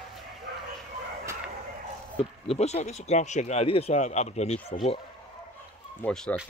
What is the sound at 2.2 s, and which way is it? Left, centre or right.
Speech, left.